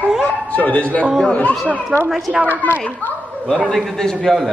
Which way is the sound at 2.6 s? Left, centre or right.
Left.